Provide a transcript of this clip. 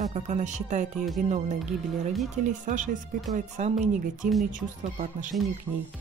Так как она считает ее виновной в гибели родителей, Саша испытывает самые негативные чувства по отношению к ней.